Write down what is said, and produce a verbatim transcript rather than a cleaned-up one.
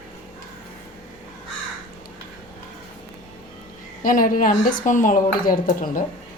ഞാനൊരു രണ്ട് സ്പൂൺ മുളക് പൊടി ചേർത്തിട്ടുണ്ട്.